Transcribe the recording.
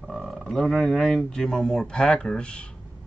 11.99, J'Mon Moore Packers.